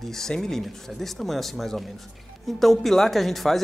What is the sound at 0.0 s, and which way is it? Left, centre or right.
Speech, centre.